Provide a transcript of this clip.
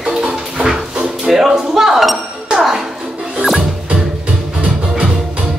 여러분 두 번.